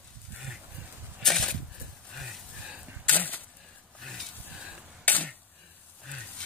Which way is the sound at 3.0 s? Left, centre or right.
Left.